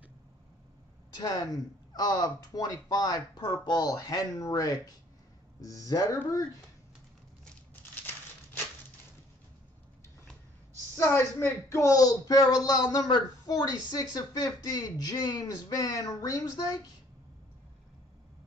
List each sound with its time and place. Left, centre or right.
1.2 s a woman's voice: left
11.0 s a woman's voice: left